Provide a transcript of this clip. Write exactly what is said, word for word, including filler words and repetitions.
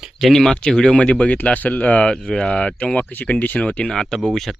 ज्यांनी मागच्या व्हिडिओमध्ये बघितलं असेल अ, तेव्हा कशी कंडिशन होती ना, आता बघू शकता.